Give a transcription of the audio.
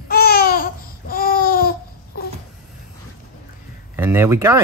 And there we go.